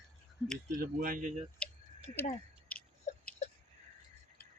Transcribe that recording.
तुझं बुळांच्या. तिकडं आहे.